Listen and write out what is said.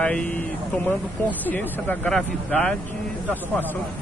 Vai tomando consciência da gravidade da situação.